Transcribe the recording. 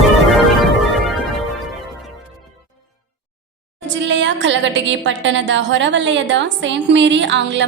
ಜಿಲ್ಲೆಯ ಕಲಘಟಗಿ ಪಟ್ಟಣದ ಹೊರವಲಯದ ಸೇಂಟ್ ಮೇರಿ ಆಂಗ್ಲ.